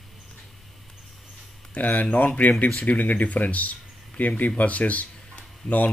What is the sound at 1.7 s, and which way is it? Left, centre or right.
Speech, left.